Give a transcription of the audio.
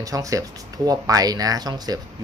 ช่องเสียบทั่วไปนะ ช่องเสียบ